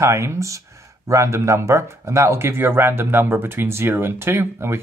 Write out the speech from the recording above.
Times random number, and that will give you a random number between 0 and 2, and we